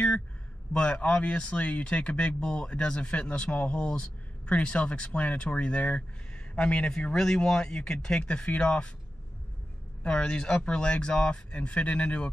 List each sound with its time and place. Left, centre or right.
0.7 s speech: left
7.2 s a man's voice: centre
8.2 s speech: left
10.0 s speech: centre